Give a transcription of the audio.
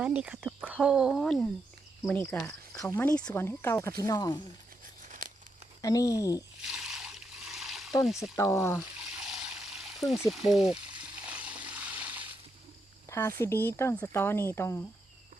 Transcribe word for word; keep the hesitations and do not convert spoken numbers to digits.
วัสดีค่ะทุกคน มื้อนี้ก็เข้ามาในสวนคือเก่าค่ะพี่น้อง อันนี้ ต้นสตอ เพิ่งสิปลูก ถ้าสิดีต้นสตอนี่ต้อง